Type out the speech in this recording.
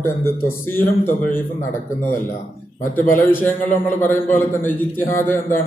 എന്ത് തസ്ഹീഹും തദ്ഈഫും നടക്കുന്നതല്ല. മറ്റ് പല വിഷയങ്ങളിലും നമ്മൾ പറയും പോലെ തന്നെ ഇജ്തിഹാദ് എന്താണ്?